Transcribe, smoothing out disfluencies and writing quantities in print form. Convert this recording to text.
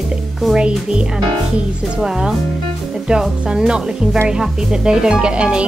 Gravy and peas as well. The dogs are not looking very happy that they don't get any.